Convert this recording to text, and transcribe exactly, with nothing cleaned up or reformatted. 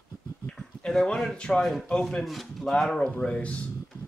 And I wanted to try an open lateral brace.